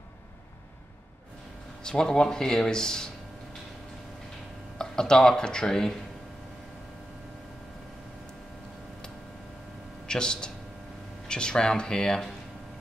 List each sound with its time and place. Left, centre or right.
1.8 s speech: centre
4.7 s speech: centre
10.0 s a man's voice: centre